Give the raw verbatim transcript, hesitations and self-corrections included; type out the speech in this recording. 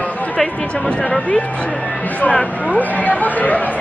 Tutaj zdjęcia można robić przy znaku.